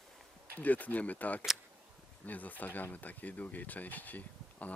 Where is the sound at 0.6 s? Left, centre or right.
Left.